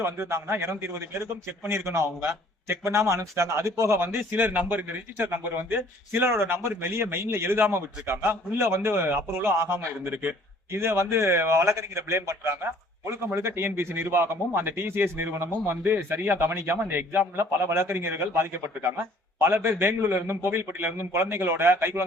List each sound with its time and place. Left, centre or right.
0.0 s a man's voice: right
4.2 s a man's voice: right